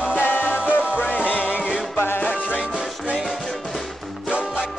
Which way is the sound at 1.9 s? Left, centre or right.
Left.